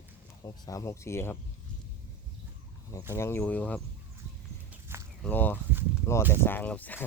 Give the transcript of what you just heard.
63 64ครับ นี่ก็ยังอยู่อยู่ครับ รอแต่สางครับสาง